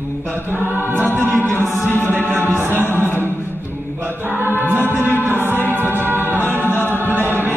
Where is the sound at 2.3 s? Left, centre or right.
Right.